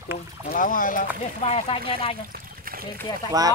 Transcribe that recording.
ឡើងមកឡើង នេះស្វាយសាច់ញ៉ែដាច់គេជាសាច់។